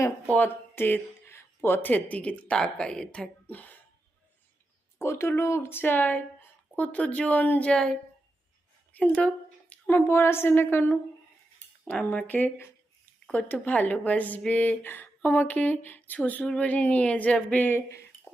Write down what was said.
পথের দিকে তাকাইয়ে থাকি। কত লোক যায়, কতজন যায়, কিন্তু আমার বর আসে না কেন? আমাকে কত ভালোবাসবে, আমাকে শ্বশুরবাড়ি নিয়ে যাবে।